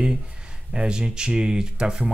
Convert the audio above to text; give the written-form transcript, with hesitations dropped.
A gente está filmando.